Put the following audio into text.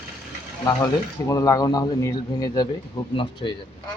না হলে ঠিকমতো লাগানো না হলে নিডল ভেঙে যাবে, হুক নষ্ট হয়ে যাবে।